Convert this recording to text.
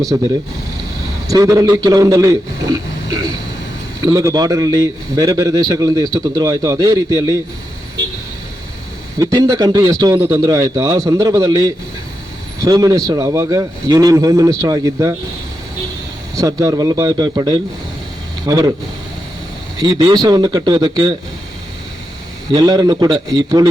ಇದ್ದೀರಿ. ಸೊ ಇದರಲ್ಲಿ ಕೆಲವೊಂದಲ್ಲಿ ನಮಗೆ ಬಾರ್ಡರಲ್ಲಿ ಬೇರೆ ಬೇರೆ ದೇಶಗಳಿಂದ ಎಷ್ಟು ತೊಂದರೆ ಆಯಿತು, ಅದೇ ರೀತಿಯಲ್ಲಿ within the country ಎಷ್ಟೋ ಒಂದು ತೊಂದರೆ ಆಯಿತು. ಆ ಸಂದರ್ಭದಲ್ಲಿ ಹೋಮ್ ಮಿನಿಸ್ಟರ್, ಆವಾಗ union home minister ಆಗಿದ್ದ ಸರ್ದಾರ್ ವಲ್ಲಭಾಯ್ ಭಾಯ್ ಪಟೇಲ್ ಅವರು ಈ ದೇಶವನ್ನು ಕಟ್ಟುವುದಕ್ಕೆ ಎಲ್ಲರನ್ನು ಕೂಡ ಈ ಪೊಲೀಸ್.